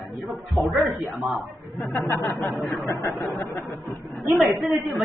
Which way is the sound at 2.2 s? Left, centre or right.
Left.